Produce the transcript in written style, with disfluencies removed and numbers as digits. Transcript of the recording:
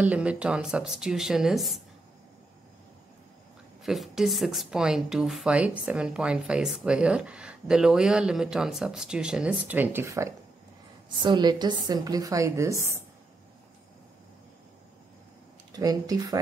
Limit on substitution is 56.25, 7.5 square. The lower limit on substitution is 25. So let us simplify this. 25.